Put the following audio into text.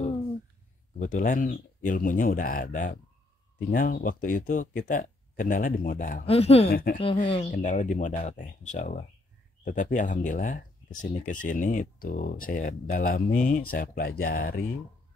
Kebetulan ilmunya udah ada, tinggal waktu itu kita kendala di modal. Kendala di modal teh, insya Allah. Tetapi alhamdulillah kesini kesini itu saya dalami, saya pelajari.